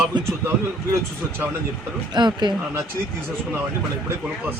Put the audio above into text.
Shopping చూద్దామని video చూసి వచ్చామని అని చెప్తారు. నచ్చింది తీసేసుకున్నామండి. మనం ఇప్పుడే కొనుక్కోవాలి.